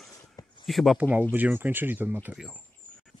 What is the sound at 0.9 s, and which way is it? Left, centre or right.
Speech, right.